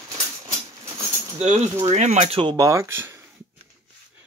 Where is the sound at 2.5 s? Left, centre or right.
Right.